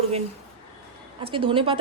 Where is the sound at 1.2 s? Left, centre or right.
Centre.